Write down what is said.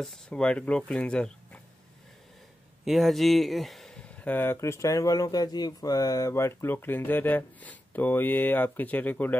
White glow cleanser. ये है जी Christine वालों का जी white glow cleanser है। तो ये आपके चेहरे को।